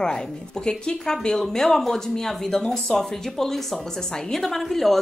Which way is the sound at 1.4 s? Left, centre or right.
Centre.